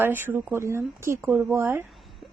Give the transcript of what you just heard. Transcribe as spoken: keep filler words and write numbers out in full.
করা শুরু করলাম। কি করব আর।